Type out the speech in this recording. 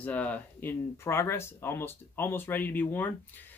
In progress, almost ready to be worn.